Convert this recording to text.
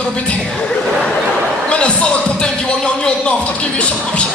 Робити. У мене 40 патентів, а в нього ні одного, хто такий вийшов вообще.